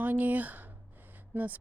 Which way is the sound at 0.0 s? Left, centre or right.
Right.